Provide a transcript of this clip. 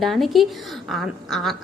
దానికి.